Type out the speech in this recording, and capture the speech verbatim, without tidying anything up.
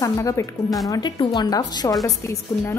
సన్నగా పెట్టుకుంటున్నాను, అంటే two and half shoulders తీసుకున్నాను.